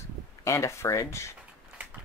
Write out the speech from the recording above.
And a fridge.